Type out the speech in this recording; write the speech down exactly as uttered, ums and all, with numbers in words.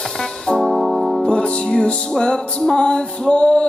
But you swept my floor.